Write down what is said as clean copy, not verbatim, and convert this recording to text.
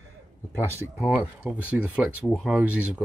The plastic pipe, obviously the flexible hoses have got